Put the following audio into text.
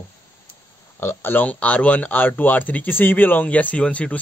Along R1 R2 R3 किसी भी along, या C1 C2।